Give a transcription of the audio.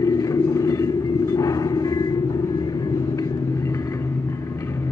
(no speech)